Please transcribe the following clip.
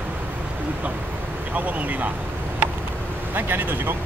啊，我问你啦，咱今日就是讲。